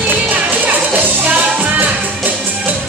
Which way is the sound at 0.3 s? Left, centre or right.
Right.